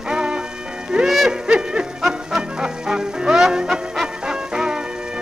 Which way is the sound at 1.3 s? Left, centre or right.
Centre.